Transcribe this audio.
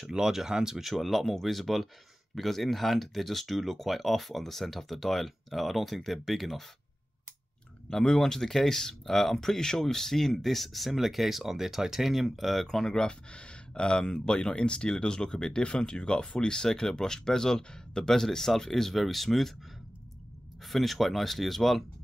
Larger hands, which are a lot more visible, because in hand they just do look quite off on the center of the dial. I don't think they're big enough. Now moving on to the case, I'm pretty sure we've seen this similar case on their titanium chronograph, but you know, in steel it does look a bit different. You've got a fully circular brushed bezel. The bezel itself is very smooth, finished quite nicely as well.